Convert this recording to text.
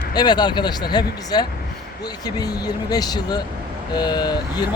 Evet arkadaşlar, hepimize bu 2025 yılı 20